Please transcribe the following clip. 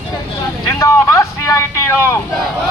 Zindabad CITU.